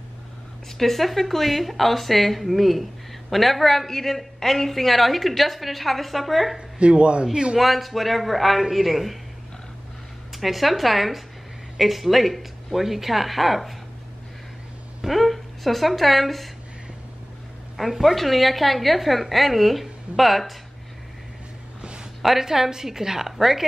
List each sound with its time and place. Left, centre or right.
0.7 s a woman's voice: centre
6.8 s a man's voice: right
7.5 s a woman's voice: centre
10.3 s a woman's voice: centre
15.0 s a woman's voice: centre
17.7 s a woman's voice: centre
22.2 s a woman's voice: centre